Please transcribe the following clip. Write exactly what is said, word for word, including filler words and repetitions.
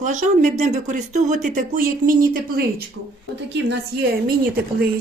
Баклажан ми будемо використовувати таку, як міні-тепличку. Отакі в нас є міні-теплички.